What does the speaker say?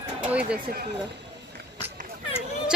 ओई जैसे पूरा।